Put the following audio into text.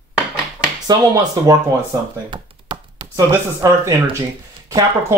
Someone wants to work on something. So this is earth energy. Capricorn.